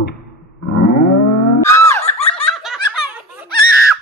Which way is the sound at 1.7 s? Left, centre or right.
Centre.